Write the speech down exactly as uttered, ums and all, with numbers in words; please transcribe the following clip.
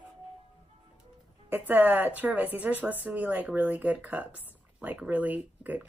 It's a Tervis. These are supposed to be like really good cups. Like really good.